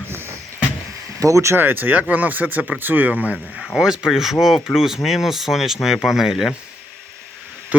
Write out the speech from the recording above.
Получається, як воно все це працює в мене? Ось прийшов плюс-мінус сонячної панелі. Тут.